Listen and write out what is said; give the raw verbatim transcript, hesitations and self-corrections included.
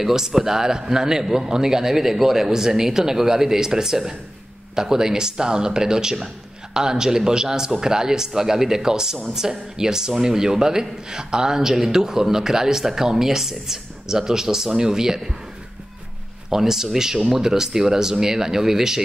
Gospodara na nebu. Oni ga ne vide gore u zenitu, nego ga vide ispred sebe. Tako da im je stalno pred očima. Anđeli božanskog kraljevstva ga vide kao sunce, jer su oni u ljubavi, a anđeli duhovnog kraljevstva kao mjesec, zato što su oni u vjeri. Oni su više u mudrosti i u razumijevanju, ovi više.